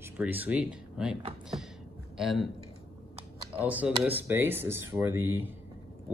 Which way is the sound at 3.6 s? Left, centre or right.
Centre.